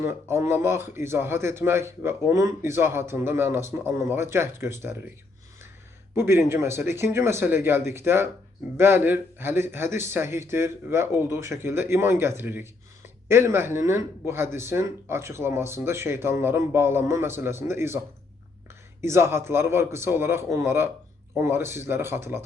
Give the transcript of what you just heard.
Anlamaq, izahat etmək və onun izahatında mənasını anlamağa cəhd göstəririk. Bu birinci məsələ. İkinci məsələyə gəldikdə, bəli, hədis səhihdir və olduğu şəkildə iman gətiririk. Elm əhlinin bu hədisin açıqlamasında şeytanların bağlanma məsələsində izahatları var. Qısa olaraq onları sizlərə xatırlatmaq.